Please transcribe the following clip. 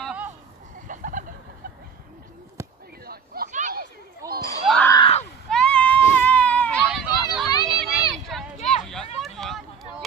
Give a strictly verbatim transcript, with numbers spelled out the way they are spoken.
Not yet, not yet.